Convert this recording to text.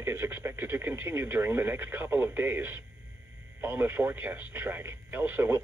Is expected to continue during the next couple of days. On the forecast track, Elsa will